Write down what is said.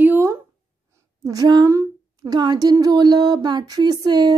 Drum, garden roller, battery cell.